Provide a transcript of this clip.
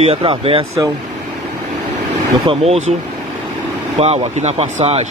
Atravessam no famoso pau aqui na passagem.